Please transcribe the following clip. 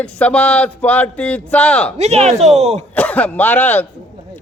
समाज पार्टीचा विजय असो. महाराज.